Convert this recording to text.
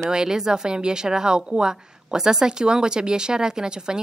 Amewaeleza wafanyabiashara hao kuwa kwa sasa kiwango cha biashara kinachofanyika.